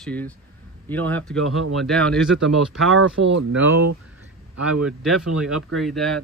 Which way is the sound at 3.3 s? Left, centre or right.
Right.